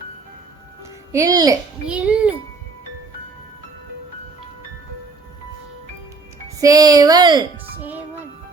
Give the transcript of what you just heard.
இல். இல். சேவல். சேவல்.